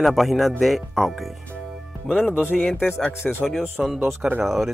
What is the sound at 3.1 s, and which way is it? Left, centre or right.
Speech, left.